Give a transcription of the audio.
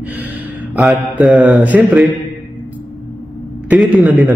At siyempre, tinitingnan din.